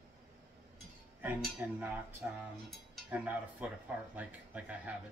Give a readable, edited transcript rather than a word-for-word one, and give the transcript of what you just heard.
And not a foot apart like I have it.